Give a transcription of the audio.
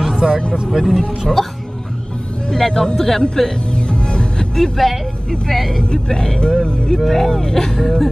Ich sagen, dass Freddy nicht schaut. Ledertrempel. Übel, übel, übel. Übel, übel.